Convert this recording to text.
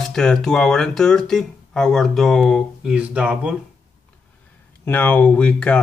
After 2 hours and 30, our dough is double. Now we cut.